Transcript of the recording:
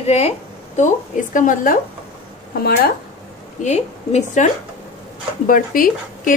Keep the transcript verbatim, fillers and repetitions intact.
रहे तो इसका मतलब हमारा ये मिश्रण बर्फी के।